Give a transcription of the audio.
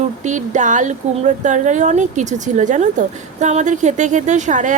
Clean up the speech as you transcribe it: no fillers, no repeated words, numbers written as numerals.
রুটি, ডাল, কুমড়োর তরকারি, অনেক কিছু ছিল জানো তো। তো আমাদের খেতে খেতে সাড়ে